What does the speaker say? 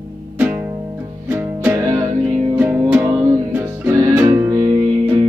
Can you understand me?